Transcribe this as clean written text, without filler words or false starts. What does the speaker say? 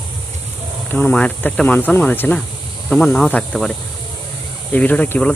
কারণ মায়ের তো একটা মান সম্মান আছে না, তোমার নাও থাকতে পারে। এই ভিডিওটা কী বলো?